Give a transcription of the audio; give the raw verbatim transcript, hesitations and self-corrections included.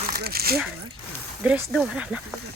Yeah. Dress do. Wala.